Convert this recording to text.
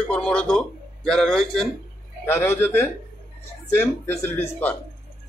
কর্মরত যারা রয়েছেন তারাও যাতে সেম ফেসিলিটিস পান।